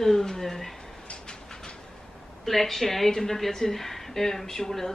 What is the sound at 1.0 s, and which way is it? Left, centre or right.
Train, left.